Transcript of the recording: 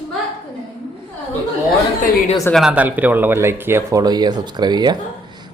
ഇതുപോലത്തെ വീഡിയോസ് കാണാൻ താല്പര്യമുള്ളവർ ലൈക്ക് ചെയ്യുക, ഫോളോ ചെയ്യുക, സബ്സ്ക്രൈബ് ചെയ്യുക.